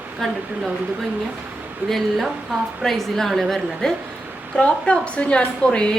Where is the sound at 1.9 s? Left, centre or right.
Centre.